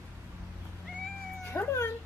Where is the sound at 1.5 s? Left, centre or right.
Left.